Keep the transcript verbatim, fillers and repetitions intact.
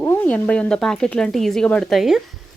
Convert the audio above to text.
ఎనభై వంద ప్యాకెట్లు అంటే ఈజీగా పడతాయి.